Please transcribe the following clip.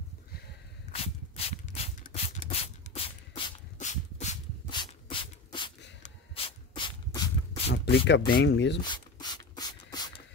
Aplica bem mesmo.